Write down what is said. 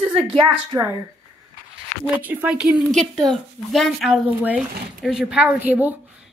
This is a gas dryer, which if I can get the vent out of the way, there's your power cable.